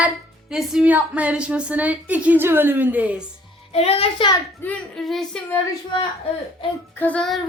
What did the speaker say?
Resim yapma yarışmasının ikinci bölümündeyiz. Evet arkadaşlar, dün resim yarışma kazanır.